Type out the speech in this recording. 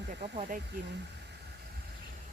แต่ก็พอได้กิน